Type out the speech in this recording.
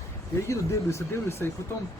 Я їду, дивлюся, дивлюся, і потім.